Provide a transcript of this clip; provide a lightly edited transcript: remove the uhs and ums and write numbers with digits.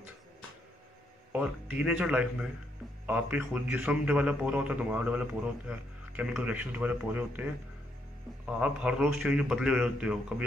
और teenager life में आपके खुद जिस्म डेवलप हो रहा होता है, दिमाग डेवलप हो रहा होता है, chemical reaction develop हो रहे होते हैं। आप हर रोज़ चेंज बदले हुए होते हो। कभी।